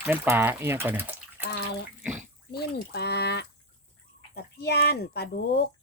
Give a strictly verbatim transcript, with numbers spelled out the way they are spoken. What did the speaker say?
แม่นปลาเอียงก่อนเนี่ย ปลา นิ่นปลา ตะเพียนปลาดุก